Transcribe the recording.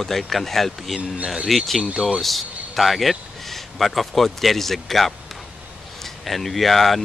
That can help in reaching those targets. But of course there is a gap, and we are.